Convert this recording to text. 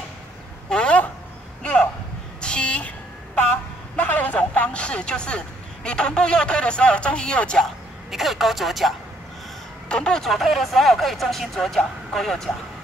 5、6、7、8。那还有一种方式，就是你臀部右推的时候，重心右脚，你可以勾左脚；臀部左推的时候，可以重心左脚勾右脚。